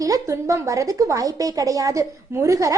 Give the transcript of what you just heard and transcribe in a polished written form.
துன்பம் வர்றதுக்கு வாய்ப்பே கிடையாது. முருகரை